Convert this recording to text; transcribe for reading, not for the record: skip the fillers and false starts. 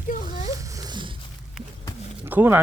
그건.